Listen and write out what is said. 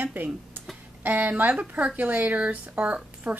Camping. And my other percolators are for